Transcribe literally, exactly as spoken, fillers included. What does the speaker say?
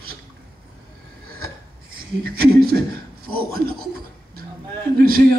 Ki ze vore. Neuze.